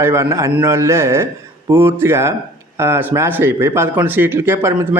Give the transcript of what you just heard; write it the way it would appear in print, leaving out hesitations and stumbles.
అన్నోళ్ళే పూర్తిగా స్మాష్ అయిపోయి 11 సీట్లకే పరిమితం.